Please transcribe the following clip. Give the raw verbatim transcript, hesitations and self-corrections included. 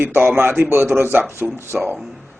ติดต่อมาที่เบอร์โทรศัพท์ ศูนย์ สอง